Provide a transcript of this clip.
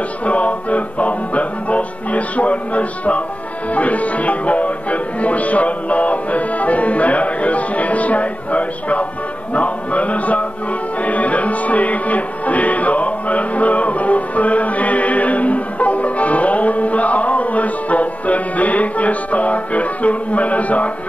Straten van Den Bosch, die schone stad. Wist niet waar ik het moest gaan laten, om nergens geen scheidhuis gehad. Nam mijn zakdoek in een steekje, deed daar mijn hoeven in. Rolde alles tot een deegje, stak het toen mijn zak.